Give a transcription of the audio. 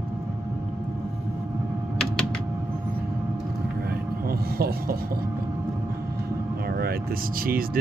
All right. All right, this cheese